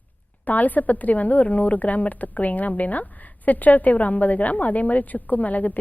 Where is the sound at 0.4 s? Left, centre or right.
Left.